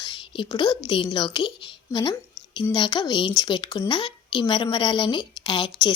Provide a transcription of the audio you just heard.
ఇప్పుడు దీనిలోకి మనం ఇందాక వేయించి పెట్టుకున్న ఈ మరమరాలని యాడ్.